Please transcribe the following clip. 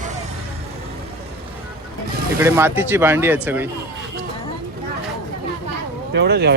इकडे मातीची भांडी आहेत सगळी. तेवढंच.